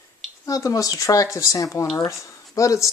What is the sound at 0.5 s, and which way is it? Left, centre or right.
Speech, left.